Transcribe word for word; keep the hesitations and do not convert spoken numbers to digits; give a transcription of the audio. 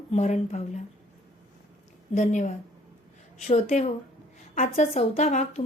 मरण पावला. धन्यवाद. श्रोते हो, आजचा चौथा भाग.